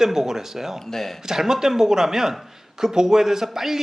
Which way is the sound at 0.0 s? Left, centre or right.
Centre.